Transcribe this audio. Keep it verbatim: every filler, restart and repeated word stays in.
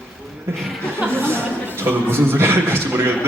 저도 무슨 소리 할지 모르겠는데.